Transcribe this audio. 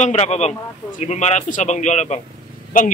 Bang berapa, Bang? 1.500 abang jualnya, Bang. Bang.